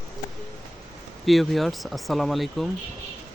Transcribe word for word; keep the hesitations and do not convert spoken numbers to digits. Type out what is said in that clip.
প্রিয় ভিউয়ার্স, আসসালামু আলাইকুম।